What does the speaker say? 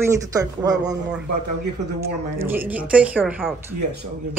We need to talk one more. But I'll give her the warm anyway. Take her out. Yes, I'll give.